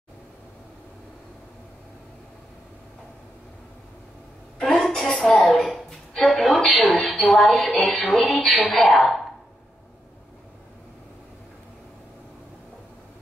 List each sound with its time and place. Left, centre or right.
4.6 s a sound: centre
7.2 s a woman's voice: centre
7.8 s music: centre
8.1 s a woman's voice: centre